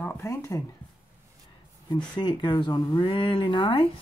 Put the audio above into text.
Start painting. You can see it goes on really nice.